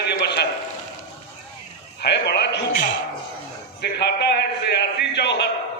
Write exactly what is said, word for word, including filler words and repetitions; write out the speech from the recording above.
ये बशर है बड़ा झूठा, दिखाता है सियासी जौहर।